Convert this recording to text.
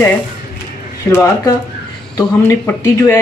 है शलवार का, तो हमने पट्टी जो है।